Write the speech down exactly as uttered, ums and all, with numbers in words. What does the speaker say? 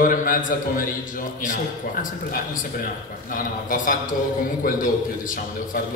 Ore e mezza al pomeriggio in Sì. acqua. Ah, sempre in acqua. Ah, sempre in acqua. No, no, va fatto comunque il doppio, diciamo, devo fare due.